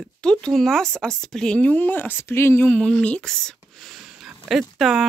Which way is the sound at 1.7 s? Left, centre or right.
Left.